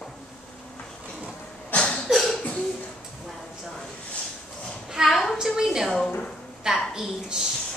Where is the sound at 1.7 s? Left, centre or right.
Left.